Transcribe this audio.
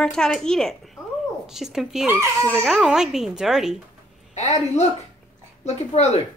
How to eat it. Oh. She's confused. She's like, I don't like being dirty. Addie, look. Look at brother.